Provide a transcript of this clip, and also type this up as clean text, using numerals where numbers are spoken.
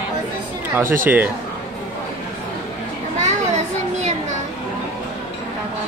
好，谢谢。妈妈，我的是面吗？